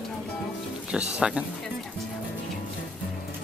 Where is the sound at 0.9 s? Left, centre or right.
Centre.